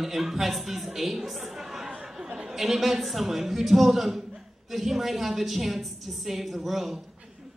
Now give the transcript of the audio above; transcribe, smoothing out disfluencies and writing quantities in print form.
Impress these apes. And he met someone who told him that he might have a chance to save the world.